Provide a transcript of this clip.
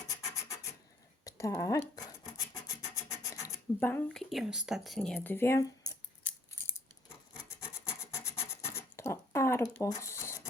Ptak, bank i ostatnie dwie to arbuz.